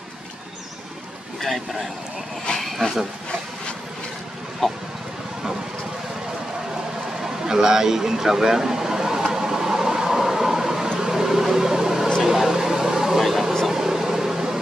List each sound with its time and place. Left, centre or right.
1.4 s speech: centre
4.6 s a sound: centre
7.2 s vehicle: centre
11.0 s a sound: centre
13.2 s vehicle: centre
13.7 s microwave oven: centre